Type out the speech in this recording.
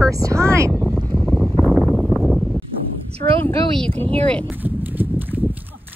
First time. It's real gooey, you can hear it.